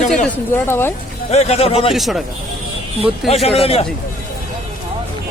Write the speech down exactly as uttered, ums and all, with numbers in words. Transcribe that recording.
চাইতেছেন জোড়াটা ভাই? বত্রিশশো টাকা। বত্রিশশো টাকা।